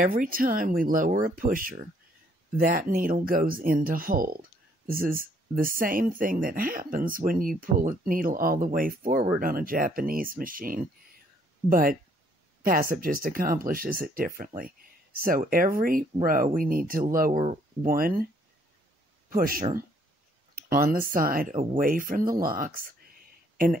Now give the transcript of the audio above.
Every time we lower a pusher, that needle goes into hold. This is the same thing that happens when you pull a needle all the way forward on a Japanese machine, but Passap just accomplishes it differently. So every row we need to lower one pusher on the side away from the locks, and